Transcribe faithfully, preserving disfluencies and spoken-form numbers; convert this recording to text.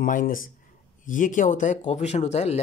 Minus ये क्या होता है, कोएफिशिएंट होता है।